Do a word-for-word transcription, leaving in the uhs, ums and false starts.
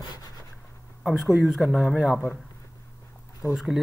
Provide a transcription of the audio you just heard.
अब इसको यूज़ करना है हमें यहाँ पर, तो उसके लिए।